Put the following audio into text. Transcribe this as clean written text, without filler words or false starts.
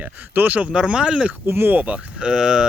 То, що в нормальних умовах.